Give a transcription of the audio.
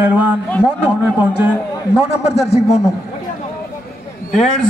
पहलवान मोनू में पहुंचे। 9 नंबर जर्सी मोनू। 150।